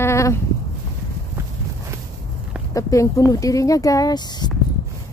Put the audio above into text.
Tebing bunuh dirinya, guys.